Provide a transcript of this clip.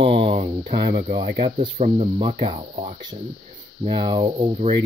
Long time ago. I got this from the Muchow auction. Now, old